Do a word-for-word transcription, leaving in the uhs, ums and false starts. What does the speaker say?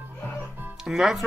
And that's